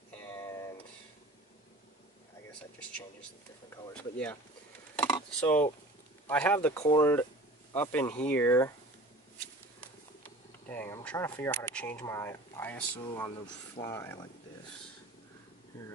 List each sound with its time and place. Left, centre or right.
3.7 s speech: centre
4.9 s a sound: centre
6.2 s speech: centre
10.7 s speech: centre
12.9 s speech: centre